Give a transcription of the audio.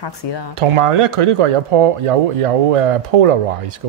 測試啦。同埋咧，佢呢個有 polarize 嘅。